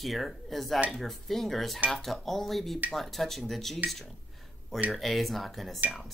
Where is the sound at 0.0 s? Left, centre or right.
Centre.